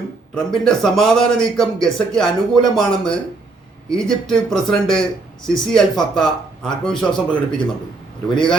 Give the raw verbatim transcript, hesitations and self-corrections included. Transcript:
ട്രംപിന്റെ സമാധാന നീക്കം ഗസയ്ക്ക് അനുകൂലമാണെന്ന് Egypt president CC അൽ ഫത്ത ആത്മവിശ്വാസം പ്രകടിപ്പിക്കുന്നുണ്ട്. ഒരു വലിയ.